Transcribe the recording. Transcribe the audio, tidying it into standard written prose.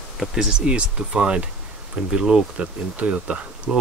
But this is easy to find when we look that in Toyota.